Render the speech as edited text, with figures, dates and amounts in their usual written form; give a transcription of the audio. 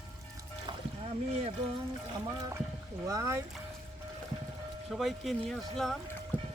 আমি এবং আমার ওয়াইফ সবাইকে নিয়ে আসলাম।